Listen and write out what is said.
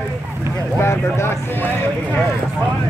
It's bad.